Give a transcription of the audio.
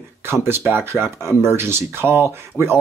Compass backstrap emergency call. We